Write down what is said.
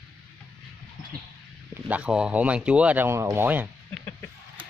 Đặt hồ hổ mang chúa ở trong ổ mối à.